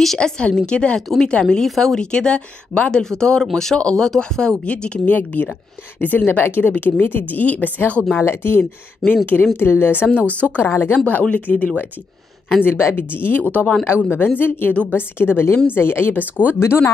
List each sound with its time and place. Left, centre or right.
0.0 s a woman's voice: centre
0.7 s speech: centre
5.1 s a woman's voice: left
8.2 s a woman's voice: left
9.0 s a woman's voice: left
10.6 s a woman's voice: left
11.1 s speech: left
12.6 s a woman's voice: left
14.7 s speech: left
15.0 s a woman's voice: left
16.5 s speech: left